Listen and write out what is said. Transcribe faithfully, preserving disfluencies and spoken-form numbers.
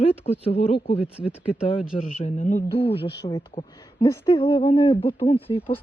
Швидко цього року від, відкитають жоржини. Ну дуже швидко. Не встигли вони бутон свій.